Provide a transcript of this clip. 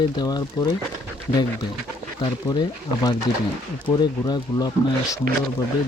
দেওয়ার পরে দেখবেন, তারপরে আবার দিবেন। উপরে গুঁড়াগুলো আপনারা সুন্দরভাবে।